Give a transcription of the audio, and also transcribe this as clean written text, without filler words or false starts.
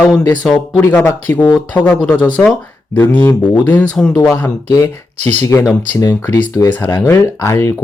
가운데서 뿌리가 박히고 터가 굳어져서 능히 모든 성도와 함께 지식에 넘치는 그리스도의 사랑을 알고.